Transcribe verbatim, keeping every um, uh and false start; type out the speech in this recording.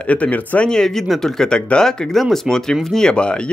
Это мерцание видно только тогда, когда мы смотрим в небо.